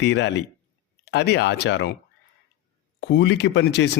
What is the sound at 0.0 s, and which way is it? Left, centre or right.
Speech, left.